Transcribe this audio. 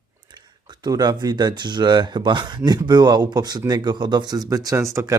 która widać, że chyba nie była u poprzedniego hodowcy zbyt często.